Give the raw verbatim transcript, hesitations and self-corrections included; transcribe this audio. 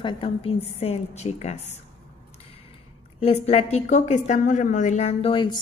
Falta un pincel, chicas. Les platico que estamos remodelando el